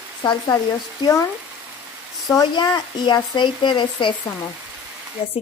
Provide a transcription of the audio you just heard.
Salsa de ostión, soya y aceite de sésamo. Y así.